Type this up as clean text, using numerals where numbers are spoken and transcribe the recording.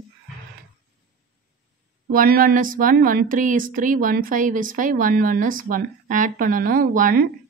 1 1 is 1, 1 3 is 3, 1 5 is 5, 1 1 is 1. Add பண்ணணும். 1.